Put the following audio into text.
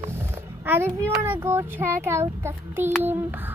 And if you want to go check out the theme